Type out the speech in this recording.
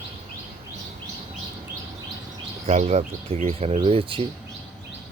কাল রাত থেকে এখানে রয়েছি।